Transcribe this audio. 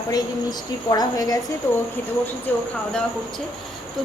তারপরে এই যে মিষ্টি পড়া হয়ে গেছে, তো ও খেতে বসেছে, ও খাওয়া দাওয়া করছে। তো।